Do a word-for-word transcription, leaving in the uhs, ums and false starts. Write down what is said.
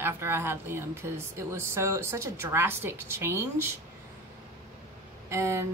After I had Liam, because it was so such a drastic change. And